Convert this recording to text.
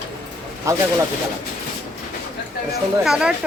হালকা গোলাপি কালার, সুন্দর। কালারটা।